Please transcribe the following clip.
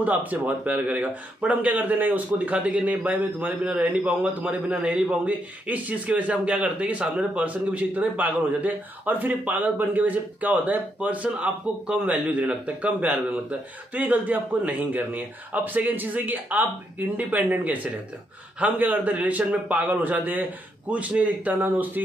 आपसे बहुत प्यार करेगा। बट हम क्या करते हैं, नहीं उसको दिखाते कि नहीं भाई मैं तुम्हारे बिना रह नहीं पाऊंगा, तुम्हारे बिना रह नहीं पाऊंगी। इस चीज़ की वजह से हम क्या करते हैं कि सामने वाले पर्सन के पीछे इतने पागल हो जाते हैं और फिर पागलपन की वजह से क्या होता है, पर्सन आपको कम वैल्यू देने लगता है, कम प्यार देने लगता है। तो ये गलती आपको नहीं करनी है। अब सेकेंड चीज़ है कि आप इंडिपेंडेंट कैसे रहते हो। हम क्या करते हैं, रिलेशन में पागल हो जाते हैं, कुछ नहीं दिखता ना दोस्ती।